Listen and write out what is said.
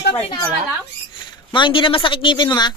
Ma, hindi na masakit ngipin mo, ma.